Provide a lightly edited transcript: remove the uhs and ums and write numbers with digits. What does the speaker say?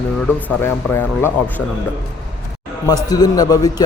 സലാം പറയാനുള്ള ഓപ്ഷനുണ്ട്. മസ്ജിദുൻ നബവിക്ക്.